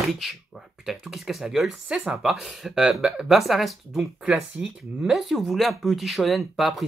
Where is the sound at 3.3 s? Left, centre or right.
Centre.